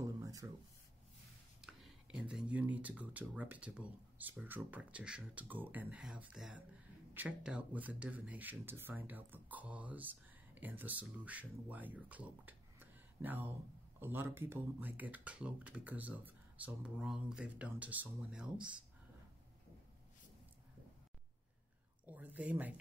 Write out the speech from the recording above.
In my throat. And then you need to go to a reputable spiritual practitioner to go and have that checked out with a divination to find out the cause and the solution why you're cloaked. Now, a lot of people might get cloaked because of some wrong they've done to someone else, or they might